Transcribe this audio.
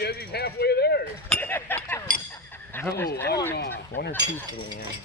He's halfway there. Oh, on and off. One or two for Leanne.